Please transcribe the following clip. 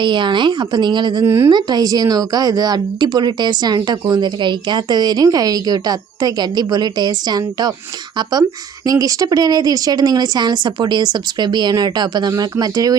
ആണേ. അപ്പോൾ നിങ്ങളിതൊന്ന് ട്രൈ ചെയ്ത് നോക്കുക. ഇത് അടിപൊളി ടേസ്റ്റാണ് കേട്ടോ. കൂന്തൽ കഴിക്കാത്തവരും കഴിക്കും കേട്ടോ. അത്രയ്ക്ക് അടിപൊളി ടേസ്റ്റാണ് കേട്ടോ. അപ്പം നിങ്ങൾക്ക് ഇഷ്ടപ്പെടുകയാണെങ്കിൽ തീർച്ചയായിട്ടും നിങ്ങൾ ചാനൽ സപ്പോർട്ട് ചെയ്ത് സബ്സ്ക്രൈബ് ചെയ്യണം കേട്ടോ. അപ്പോൾ നമ്മൾക്ക് മറ്റൊരു.